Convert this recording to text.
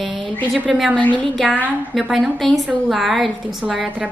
Ele pediu pra minha mãe me ligar. Meu pai não tem celular, ele tem um celular a